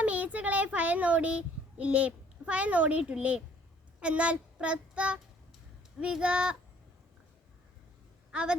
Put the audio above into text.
ഈച്ചകളെ ഭയന്നോടിയിട്ടില്ലേ? എന്നാൽ പ്രാഥമിക.